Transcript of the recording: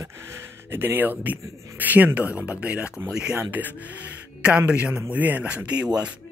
He tenido cientos de compacteras, como dije antes. Cambridge andan muy bien, las antiguas.